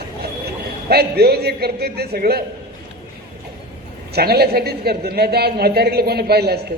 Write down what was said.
हा, देव जे करतोय ते सगळं चांगल्यासाठीच करतो. नाही तर आज म्हातारीला कोणी पाहिलं असतं?